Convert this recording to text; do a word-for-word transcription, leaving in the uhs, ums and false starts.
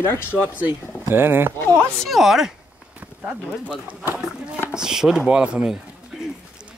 Melhor que shops aí. É, né? Nossa senhora. Tá doido. Show de bola, família.